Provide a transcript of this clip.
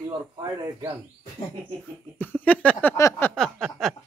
You are fired a gun.